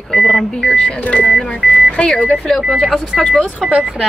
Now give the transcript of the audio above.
Overal een biertje en zo halen. Maar ik ga hier ook even lopen. Want als ik straks boodschappen heb gedaan.